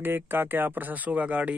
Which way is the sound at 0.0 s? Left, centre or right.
Right.